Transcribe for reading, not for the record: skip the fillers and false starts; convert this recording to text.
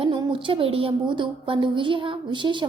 ಮುಚ್ಚಬೇಡಿ ಎಂಬುದು ಒಂದು ವಿಷಯ ವಿಶೇಷ.